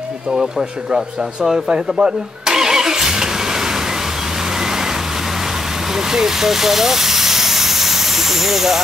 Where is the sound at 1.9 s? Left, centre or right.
Centre.